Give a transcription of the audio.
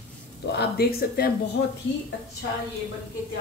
तो आप देख सकते हैं बहुत ही अच्छा ये बनके तैयार।